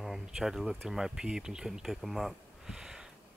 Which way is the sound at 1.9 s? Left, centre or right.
Centre.